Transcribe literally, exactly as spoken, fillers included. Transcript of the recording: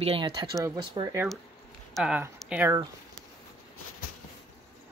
Be getting a Tetra Whisper Air, uh, Air.